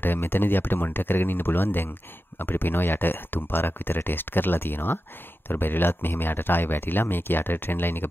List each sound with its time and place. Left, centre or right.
0.0 s speech: left